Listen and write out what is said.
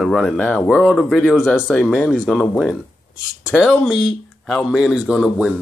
Run it now. Where are the videos that say Manny's gonna win? Tell me how Manny's gonna win.